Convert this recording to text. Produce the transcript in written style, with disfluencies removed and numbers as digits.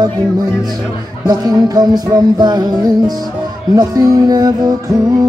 Arguments, nothing comes from violence, nothing ever could.